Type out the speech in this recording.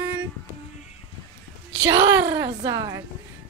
Charizard.